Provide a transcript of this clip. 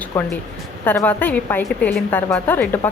ఉంచుకోండి. తర్వాత ఇవి పైకి తేలిన తర్వాత రెండు.